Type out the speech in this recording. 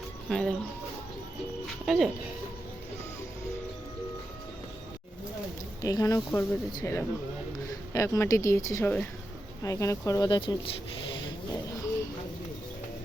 হ্যাঁ দেখো, ঠিক আছে, এখানেও খড় বেঁধেছে, দেখো এক মাটি দিয়েছে সবে, আর এখানে খড় বাঁধা চলছে।